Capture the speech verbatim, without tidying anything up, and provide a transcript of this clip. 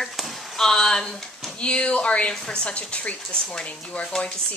Um, you are in for such a treat this morning. You are going to see.